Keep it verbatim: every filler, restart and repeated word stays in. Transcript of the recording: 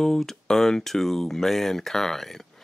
Unto mankind.